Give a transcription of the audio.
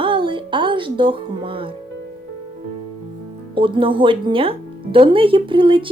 Аж до хмар. Одного дня до неї прилетів.